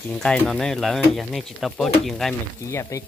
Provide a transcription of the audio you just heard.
Ci nqaij no ne lawv yog nej tsis tau paub ci nqaij mas ci yam peb.